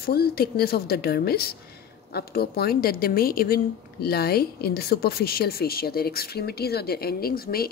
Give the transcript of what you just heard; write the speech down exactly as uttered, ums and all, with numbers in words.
Full thickness of the dermis up to a point that they may even lie in the superficial fascia. Their extremities or their endings may